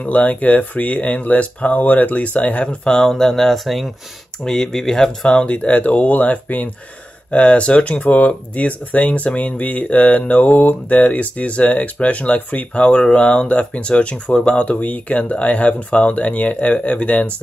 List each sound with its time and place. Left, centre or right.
0.0 s speech: left
3.1 s speech: centre; by 6.7 s left
7.2 s speech: left